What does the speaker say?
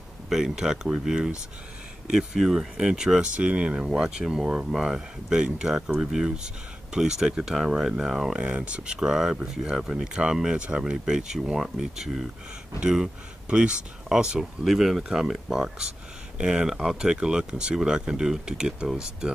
Bait and Tackle Reviews. If you're interested in watching more of my bait and tackle reviews, please take the time right now and subscribe. If you have any comments, have any baits you want me to do, please also leave it in the comment box and I'll take a look and see what I can do to get those done.